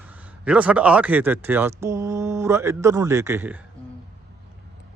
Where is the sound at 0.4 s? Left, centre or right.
Centre.